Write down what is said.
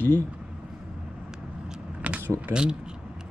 Masukkan.